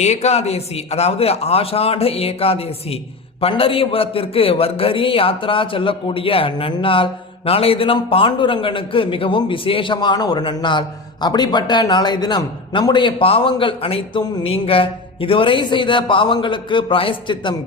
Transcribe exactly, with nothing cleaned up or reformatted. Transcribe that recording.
ஏகாதேசி, அதாவது ஆஷாட ஏகாதேசி, பண்டரிபுரத்திற்கு வர்கரி யாத்ரா செல்லக்கூடிய நன்னாள். நாளைய தினம் பாண்டுரங்கனுக்கு மிகவும் விசேஷமான ஒரு நன்னாள். அப்படிப்பட்ட நாளைய தினம் நம்முடைய பாவங்கள் அனைத்தும் நீங்க, இதுவரை செய்த பாவங்களுக்கு பிராயஷ்சித்தம்.